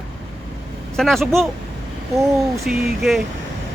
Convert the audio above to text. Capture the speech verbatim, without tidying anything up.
Sa Nasugbu? Oh, sige.